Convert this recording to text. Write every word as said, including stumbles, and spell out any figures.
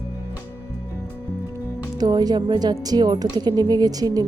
তো ওই যে আমরা যাচ্ছি, অটো থেকে নেমে গেছি। নেমে।